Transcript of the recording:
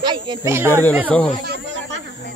El verde de los ojos.